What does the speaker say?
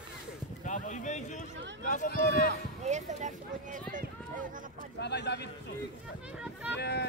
Brawo i wyjdź już. Brawo, Borys. Nie jestem lepszy, bo nie jestem na napadzie. Dawaj, Dawid, przód.